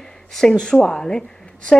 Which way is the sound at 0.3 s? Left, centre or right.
Centre.